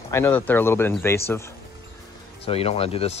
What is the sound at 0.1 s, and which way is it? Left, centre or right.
Speech, centre.